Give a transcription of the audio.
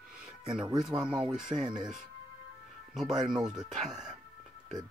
And the reason why I'm always saying this, nobody knows the time, the